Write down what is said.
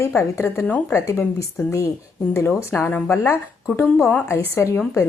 పవిత్రతను ప్రతిబింబిస్తుంది. ఇందులో స్నానం వల్ల కుటుంబం ఐశ్వర్యం పెరుగుతుంది.